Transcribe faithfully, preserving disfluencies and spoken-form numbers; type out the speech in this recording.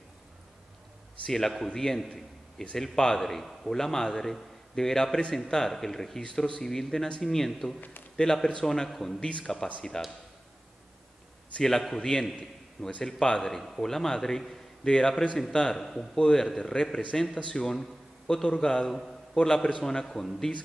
Si el acudiente es el padre o la madre, deberá presentar el registro civil de nacimiento de la persona con discapacidad. Si el acudiente no es el padre o la madre, deberá presentar un poder de representación otorgado por la persona con discapacidad.